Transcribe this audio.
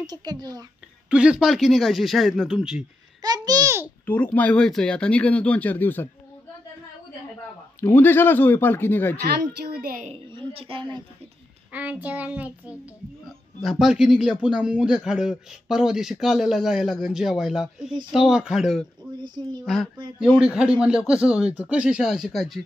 कधी? तुझीच पालखी निघायची शाळेतनं तुमची. कधी? तू रुक्माई व्हायचंय आता, निघणं 2-4 दिवसात. उद्याच्यालाच होय पालखी निघायची. आमची उद्या आहे, ह्यांची काय माहिती कधी. आमची माहिती. हा, पालखी निघल्या पुन्हा मग उद्या खाडं, परवा दिवशी काल्याला जायला लागन जेवायला, तवा खाडं. उद्या शनिवार. हा, एवढी खाडी म्हणल्यावर कसं व्हायचं, कशी शाळा शिकायची?